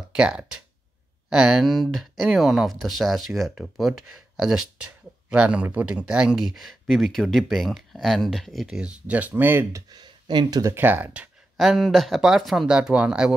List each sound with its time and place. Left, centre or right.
0.1 s speech: centre
8.6 s speech: centre
9.8 s speech: right
10.7 s speech: right
11.5 s speech: centre